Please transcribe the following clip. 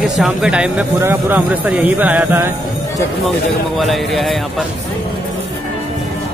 शाम के टाइम में पूरा का पूरा अमृतसर यहीं पर आ जाता है। जगमग जगमग वाला एरिया है यहाँ पर।